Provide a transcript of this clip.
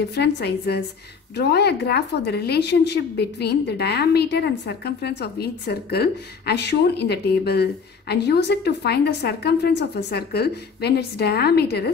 Different sizes. Draw a graph for the relationship between the diameter and circumference of each circle as shown in the table and use it to find the circumference of a circle when its diameter is